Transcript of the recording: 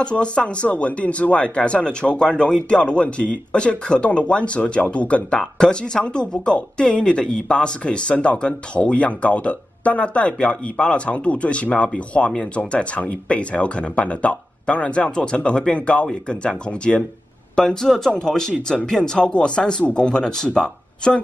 除了上色稳定之外，改善了球冠容易掉的问题，而且可动的弯折角度更大。可惜长度不够，电影里的尾巴是可以伸到跟头一样高的，但那代表尾巴的长度最起码要比画面中再长一倍才有可能办得到。当然这样做成本会变高，也更占空间。本只的重头戏，整片超过35公分的翅膀，虽然。